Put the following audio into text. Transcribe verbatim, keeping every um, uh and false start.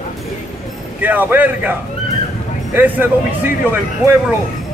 Que alberga ese domicilio del pueblo.